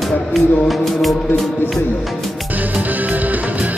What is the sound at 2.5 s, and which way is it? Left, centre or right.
Music, right.